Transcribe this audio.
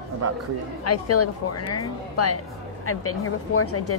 About Korea? I feel like a foreigner, but I've been here before, so I did.